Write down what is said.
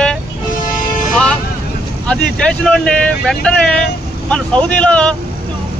అది చేసిన వాడిని వెంటనే మన సౌదీలో.